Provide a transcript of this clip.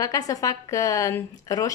Ca să fac roșii.